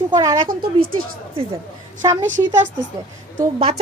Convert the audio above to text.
করা। আর এখন তো বৃষ্টির সিজন, সামনে শীত আসতেছে, তো বাচ্চা।